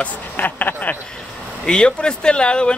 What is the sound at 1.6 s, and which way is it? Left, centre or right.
Speech, centre.